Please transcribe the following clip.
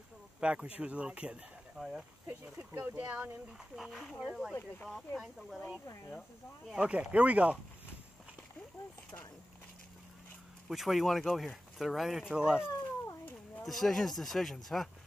Back when she was a little kid. Oh, yeah? Because you could go down in between here, like there's all kinds of little. Yeah. Okay, here we go. It was fun. Which way do you want to go here? To the right or to the left? Oh, I don't know. Decisions, decisions, huh?